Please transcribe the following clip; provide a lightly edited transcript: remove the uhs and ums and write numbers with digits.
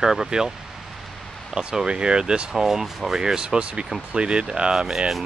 Curb appeal. Also over here, this home over here is supposed to be completed in